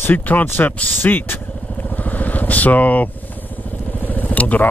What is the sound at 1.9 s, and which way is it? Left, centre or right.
Vehicle, left.